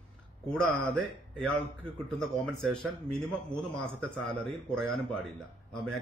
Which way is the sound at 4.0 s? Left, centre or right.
Centre.